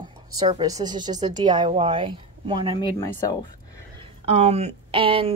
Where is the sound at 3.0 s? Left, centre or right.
Centre.